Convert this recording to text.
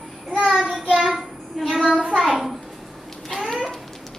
ഇത് നോക്കിക്കോ, ഞാൻ മൗസായി.